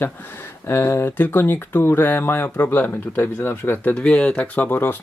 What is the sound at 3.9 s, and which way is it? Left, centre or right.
Speech, centre.